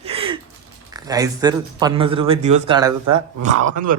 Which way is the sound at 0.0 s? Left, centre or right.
Centre.